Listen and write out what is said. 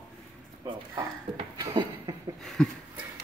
Well, hot.